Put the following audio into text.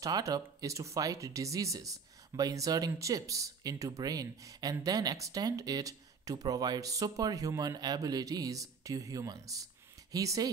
Startup is to fight diseases by inserting chips into brain and then extend it to provide superhuman abilities to humans. He says.